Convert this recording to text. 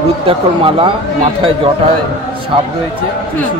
রুদ্রাক্ষর মালা, মাথায় জটায় সাপ রয়েছে, ত্রিশূল।